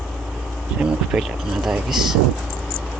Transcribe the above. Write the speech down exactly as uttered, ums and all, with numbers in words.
So, mag-fill up na tayo guys.